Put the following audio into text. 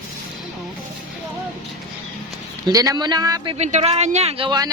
Hindi na muna nga pipinturahan niya. Gawa na.